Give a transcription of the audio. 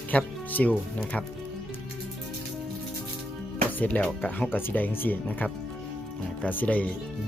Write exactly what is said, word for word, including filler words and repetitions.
Cap Seal นะครับ พอเสร็จแล้วก็เฮาก็สิได้จังซี่นะครับ อ่าก็สิได้